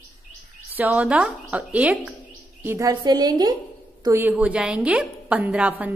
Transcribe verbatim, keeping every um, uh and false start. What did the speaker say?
चौदह और एक इधर से लेंगे तो ये हो जाएंगे पंद्रह फंदे।